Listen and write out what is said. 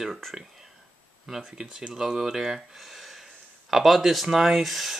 03. I don't know if you can see the logo there. I bought this knife.